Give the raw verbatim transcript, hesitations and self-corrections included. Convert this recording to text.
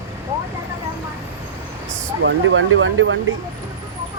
വണ്ടി വണ്ടി വണ്ടി വണ്ടി.